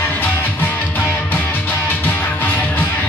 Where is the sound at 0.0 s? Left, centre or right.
Left.